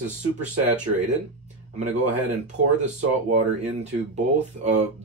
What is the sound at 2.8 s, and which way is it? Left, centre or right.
Speech, right.